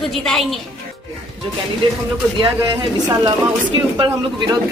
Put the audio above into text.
को जिताएंगे। जो कैंडिडेट हम लोग को दिया गया है विशाल लामा, उसके ऊपर हम लोग विरोध।